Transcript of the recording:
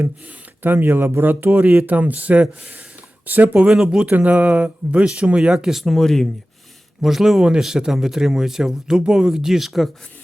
Там є лабораторії, там все повинно бути на вищому якісному рівні. Можливо, вони ще там витримуються в дубових діжках.